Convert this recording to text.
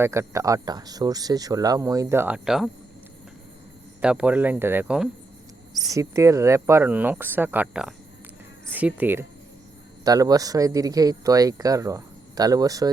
কাটা আটা, সর্ষে ছোলা ময়দা আটা। তারপরের লাইনটা দেখো, শীতের র্যাপার নকশা কাটা, শীতের তালবস্বয় দীর্ঘই তয়কার র, তালবস্বয়।